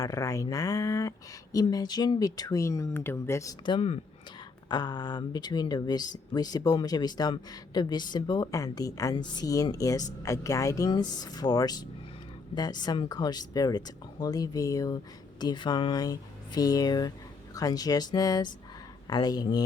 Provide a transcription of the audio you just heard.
อะไรนะ Imagine between the visible ไม่ใช่ wisdom, the visible and the unseen is a guiding force that some call spirit, holy will, divine fear, consciousness อะไรอย่างเงี้ย